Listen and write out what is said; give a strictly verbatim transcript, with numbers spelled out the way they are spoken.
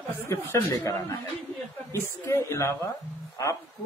Prescription लेकर आना है। इसके अलावा आपको।